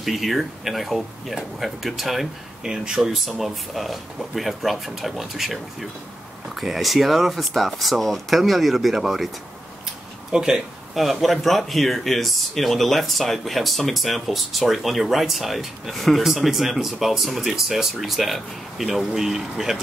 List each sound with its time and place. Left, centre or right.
0.0 s speech: centre
2.7 s speech: centre
10.3 s speech: centre
11.0 s speech: centre